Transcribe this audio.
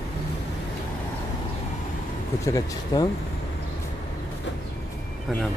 Ko'chaga chiqdim. Mana.